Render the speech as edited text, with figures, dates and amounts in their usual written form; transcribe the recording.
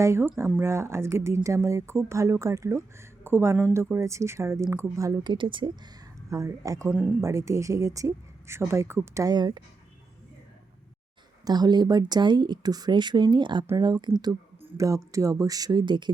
যাই হোক, আমরা আজকের দিনটা আমাদের খুব ভালো কাটলো, খুব আনন্দ করেছি, সারাদিন খুব ভালো কেটেছে। আর এখন বাড়িতে এসে গেছি, সবাই খুব টায়ার্ড। তাহলে এবার যাই, একটু ফ্রেশ হয়ে নিই। আপনারাও কিন্তু ব্লগটি অবশ্যই দেখে।